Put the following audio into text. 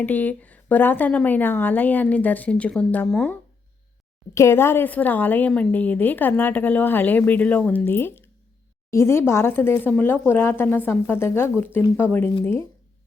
పురాతనమైన ఆలయాన్ని దర్శించుకుందాము. కేదారేశ్వర ఆలయం అండి ఇది. కర్ణాటకలో హళేబీడులో ఉంది. ఇది భారతదేశంలో పురాతన సంపదగా గుర్తింపబడింది.